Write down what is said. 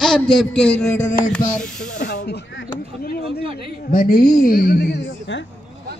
MJF के raider red पर मनीष।